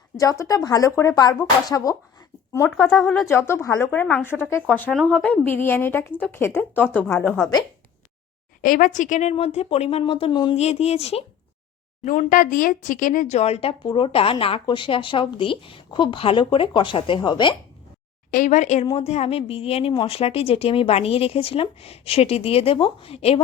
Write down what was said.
যতটা ভালো করে পারবো কষাবো। মোট কথা হলো যত ভালো করে মাংসটাকে কষানো হবে বিরিয়ানিটা কিন্তু খেতে তত ভালো হবে। এইবার চিকেনের মধ্যে পরিমাণ মতো নুন দিয়ে দিয়েছি। নুনটা দিয়ে চিকেনের জলটা পুরোটা না কষে আসা অবধি খুব ভালো করে কষাতে হবে। এইবার এর মধ্যে আমি বিরিয়ানি মশলাটি যেটি আমি বানিয়ে রেখেছিলাম সেটি দিয়ে দেব। এবার।